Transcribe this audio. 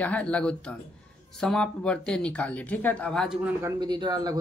है? लघुत्तम। समापवर्त्य निकालिए, ठीक है। तो अभाज्य गुणनखंड विधि द्वारा लघु।